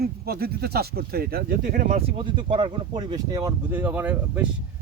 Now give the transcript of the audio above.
পদ্ধতিতে চাষ করতে হয় এটা, যেহেতু এখানে মালচিং পদ্ধতিতে করার কোনো পরিবেশ নেই, আমার বেশ।